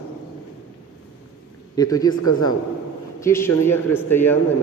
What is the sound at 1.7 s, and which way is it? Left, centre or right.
A man's voice, centre.